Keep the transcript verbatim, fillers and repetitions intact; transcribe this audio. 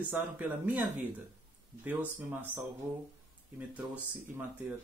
Pela minha vida. Deus me salvou e me trouxe e manteve.